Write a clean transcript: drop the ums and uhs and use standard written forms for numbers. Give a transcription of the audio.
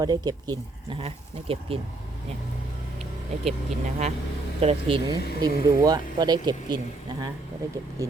ได้เก็บกินนะคะได้เก็บกินเนี่ย ได้เก็บกินนะคะ กระถินริมรั้วก็ได้เก็บกินนะคะก็ได้เก็บกิน